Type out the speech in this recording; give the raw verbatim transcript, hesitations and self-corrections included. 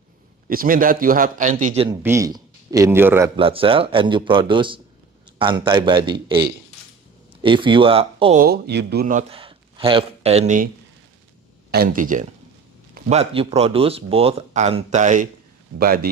It means that you have antigen B in your red blood cell and you produce antibody A. If you are O, you do not have any antigen, but you produce both antibody.